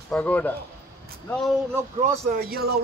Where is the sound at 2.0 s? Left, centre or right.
Right.